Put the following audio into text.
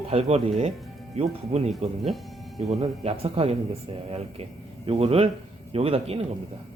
발걸이에 이 부분이 있거든요. 이거는 얍삭하게 생겼어요. 얇게. 요거를 여기다 끼는 겁니다.